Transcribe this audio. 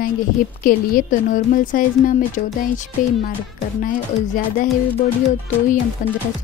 आएंगे हिप के लिए, तो नॉर्मल साइज़ में हमें 14 इंच पे ही मार्क करना है और ज़्यादा हेवी बॉडी हो तो ही हम 15